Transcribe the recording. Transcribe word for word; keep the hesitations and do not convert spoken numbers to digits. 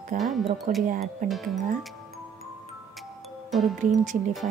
ப்ரொக்கோலியை add பண்ணிக்கோங்க. ஒரு green chilli.